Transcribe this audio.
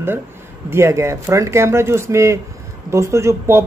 दिया गया है। फ्रंट कैमरा जो उसमें दोस्तों जो पॉप